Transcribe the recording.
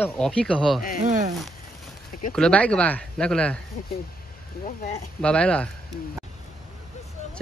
哦，皮个哈。嗯。过来摆个吧，拿过来。拜拜了。嗯。